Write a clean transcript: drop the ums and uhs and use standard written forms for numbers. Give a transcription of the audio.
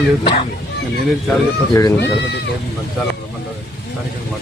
నేనైతే చాలా చెప్పాల్సి 7 నిమిషాలు. చాలా స్థానికంగా.